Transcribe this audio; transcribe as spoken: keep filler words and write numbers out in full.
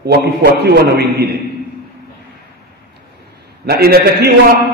Wakifuatiwa na wengine, na inatakiwa.